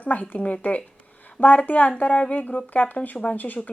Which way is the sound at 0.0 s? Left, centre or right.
Left.